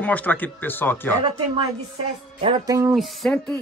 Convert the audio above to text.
Vou mostrar aqui pro pessoal aqui, ó. Ela tem mais de 60, ela tem uns cento.